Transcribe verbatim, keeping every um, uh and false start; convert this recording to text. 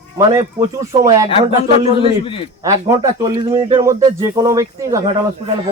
মানে প্রচুর সময়, এক ঘন্টা চল্লিশ মিনিট, এক ঘন্টা চল্লিশ মিনিটের মধ্যে যে কোনো ব্যক্তি ঘাটাল হসপিটালে।